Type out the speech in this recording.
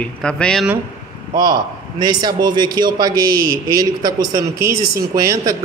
Tá vendo? Ó, nesse Above aqui eu paguei ele que tá custando 15,50.